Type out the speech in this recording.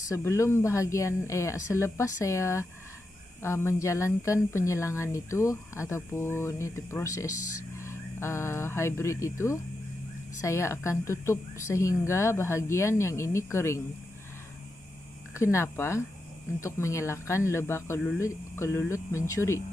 Selepas saya menjalankan penyilangan itu ataupun itu proses hybrid itu, saya akan tutup sehingga bahagian yang ini kering. Kenapa? Untuk mengelakkan lebah kelulut mencuri.